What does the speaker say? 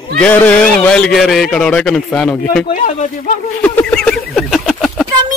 गए रे मोबाइल गए रे, करोड़ों का नुकसान हो गया।